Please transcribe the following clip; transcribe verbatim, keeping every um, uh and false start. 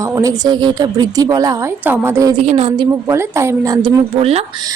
অনেক জায়গায় এটা বৃদ্ধি বলা হয়, তো আমাদের এদিকে নান্দিমুখ বলে, তাই আমি নান্দিমুখ বললাম।